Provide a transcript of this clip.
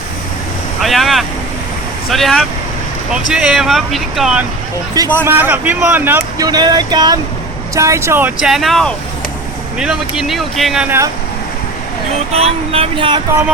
เอายังอ่ะ สวัสดีครับ ผมชื่อเอมครับพิธีกร ผม มากับพี่ม่อนนะครับ อยู่ในรายการชายโฉด Channel วันนี้เรามากินนี่โอเคกันนะครับ อยู่ตรงรามอินทรากม.